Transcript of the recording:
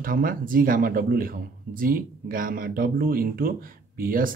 ठाउँमा जी gamma W लेखौँ, G gamma W into VS।